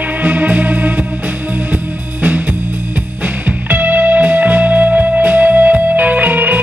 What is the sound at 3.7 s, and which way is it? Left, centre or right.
Music, right.